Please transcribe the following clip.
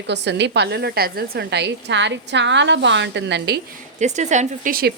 వస్తుంది. పళ్ళులో టజల్స్ ఉంటాయి. శారీ చాలా బాగుంటుందండి. Just 750 shipping.